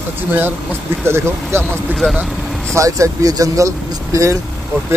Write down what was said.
सच्ची में यार मस्त दिखता है, देखो क्या मस्त दिख रहा है ना। साइड साइड पे ये जंगल, इस पेड़ और पेड़।